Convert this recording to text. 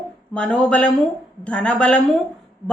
మనోబలము, ధనబలము.